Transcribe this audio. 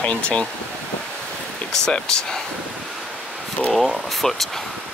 Painting, except for a foot.